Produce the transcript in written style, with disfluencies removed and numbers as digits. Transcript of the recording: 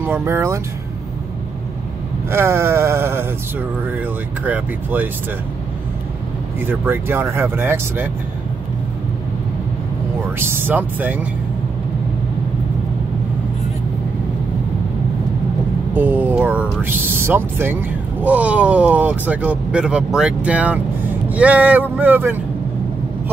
Maryland. It's a really crappy place to either break down or have an accident or something. Or something. Whoa, looks like a bit of a breakdown. Yay, we're moving.